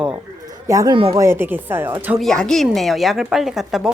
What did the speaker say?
약을 먹어야 되겠어요. 저기 약이 있네요. 약을 빨리 갖다 먹.